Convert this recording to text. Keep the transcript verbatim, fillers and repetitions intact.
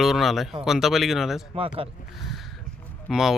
वरून आलाय. कोणता बैल घेऊन आलाय? महाकाल. मावळ.